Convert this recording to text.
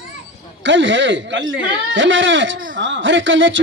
कल है। कल है। हे महाराज। हाँ। अरे कल।